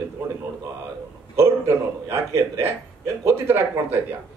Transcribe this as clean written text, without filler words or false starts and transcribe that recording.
ನಿಂತ್ಕೊಂಡು ಹಿಂಗ್ ನೋಡ್ತಾ ಹರ್ಟ್ ಅನ್ನೋನು. ಯಾಕೆ ಅಂದ್ರೆ ಏನ್ ಕೋತಿ ಥರ ಆಕ್ಟ್ ಮಾಡ್ತಾ ಇದೆಯಾ?